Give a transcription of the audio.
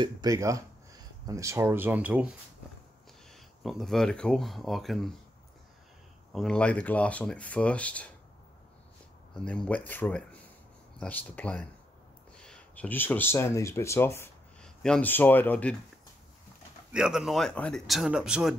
Bit bigger and it's horizontal, not the vertical. I'm going to lay the glass on it first and then wet through it. That's the plan. So I just got to sand these bits off. The underside I did the other night, I had it turned upside